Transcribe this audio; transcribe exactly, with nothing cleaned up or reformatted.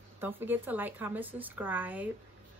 Don't forget to like, comment, subscribe.